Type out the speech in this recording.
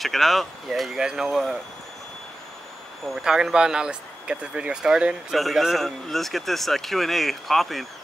Check it out. Yeah, you guys know what we're talking about. Now let's get this video started. So we got some. Let's get this Q&A popping.